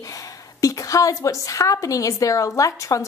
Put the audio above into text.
Because what's happening is their electrons